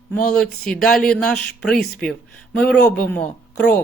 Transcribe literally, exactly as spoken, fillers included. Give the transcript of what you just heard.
Молодці. Далі наш приспів. Ми робимо крок.